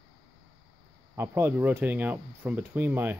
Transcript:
I'll probably be rotating out from between my